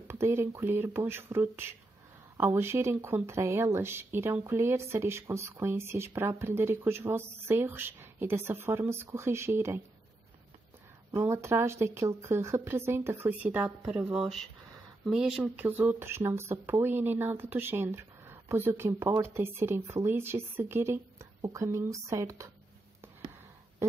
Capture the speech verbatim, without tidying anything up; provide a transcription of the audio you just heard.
Poderem colher bons frutos. Ao agirem contra elas, irão colher sérias consequências para aprenderem com os vossos erros e dessa forma se corrigirem. Vão atrás daquilo que representa felicidade para vós, mesmo que os outros não vos apoiem nem nada do género, pois o que importa é serem felizes e seguirem o caminho certo.